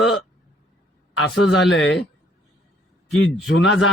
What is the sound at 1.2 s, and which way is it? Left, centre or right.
Speech, left.